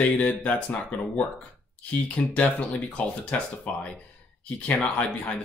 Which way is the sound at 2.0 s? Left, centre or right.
Centre.